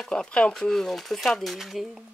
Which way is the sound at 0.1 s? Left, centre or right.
Left.